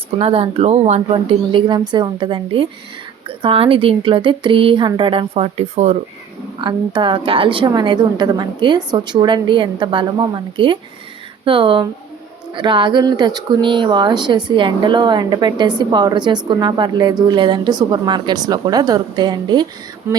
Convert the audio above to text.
చేసుకున్న దాంట్లో 120 మిల్లీగ్రామ్సే ఉంటుందండి. కానీ దీంట్లో అయితే 344 అంత కాల్షియం అనేది ఉంటుంది మనకి. సో చూడండి ఎంత బలమో మనకి. సో రాగుల్ని తెచ్చుకుని వాష్ చేసి ఎండలో ఎండపెట్టేసి పౌడర్ చేసుకున్నా పర్లేదు, లేదంటే సూపర్ మార్కెట్స్లో కూడా దొరుకుతాయండి.